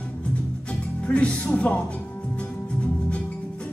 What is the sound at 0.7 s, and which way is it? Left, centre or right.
Music, centre.